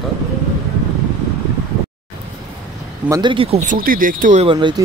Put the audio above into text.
मंदिर की खूबसूरती देखते हुए बन रही थी।